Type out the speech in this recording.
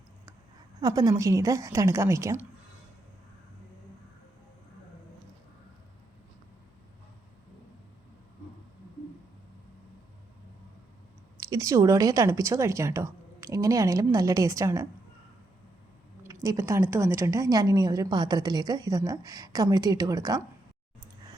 അപ്പം നമുക്കിനി ഇത് തണുക്കാൻ വയ്ക്കാം. ഇത് ചൂടോടെയോ തണുപ്പിച്ചോ കഴിക്കാം കേട്ടോ. എങ്ങനെയാണേലും നല്ല ടേസ്റ്റാണ്. ഇപ്പം തണുത്ത് വന്നിട്ടുണ്ട്. ഞാനിനി ഒരു പാത്രത്തിലേക്ക് ഇതൊന്ന് കമിഴ്ത്തിയിട്ട് കൊടുക്കാം.